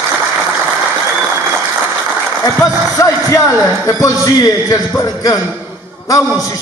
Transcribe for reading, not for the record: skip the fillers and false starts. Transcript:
E pa kësaj fjale e poezie që është bërë në këngë, nga unë si.